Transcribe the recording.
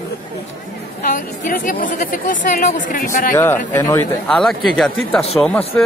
Κυρίως για προστατευτικούς λόγους, κύριε Λυμπεράκη. Φυσικά, εννοείται. Αλλά και γιατί τασσόμαστε.